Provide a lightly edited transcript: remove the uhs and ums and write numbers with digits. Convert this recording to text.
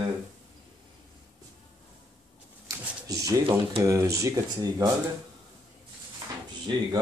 G, donc G كتساوي égal G.